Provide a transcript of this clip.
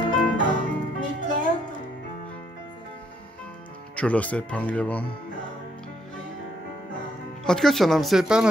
Csodaszép hangja van. Hát köszönöm szépen.